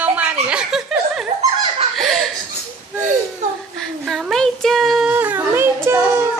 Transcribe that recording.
เข้ามาอีกแล้ว หาไม่เจอ หาไม่เจอ